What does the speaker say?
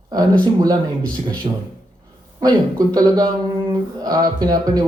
Nasimulan ng investigasyon. Ngayon, kung talagang pinapaniwala